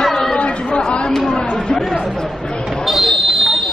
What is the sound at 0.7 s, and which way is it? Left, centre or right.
Chatter, left.